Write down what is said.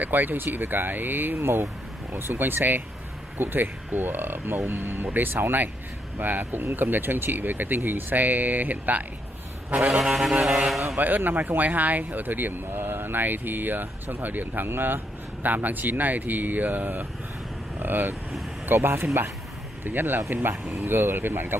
Sẽ quay cho anh chị về cái màu xung quanh xe cụ thể của màu 1D6 này và cũng cập nhật cho anh chị về cái tình hình xe hiện tại. Vios năm 2022 ở thời điểm này thì trong thời điểm tháng 8 tháng 9 này thì có 3 phiên bản. Thứ nhất là phiên bản G là phiên bản cao.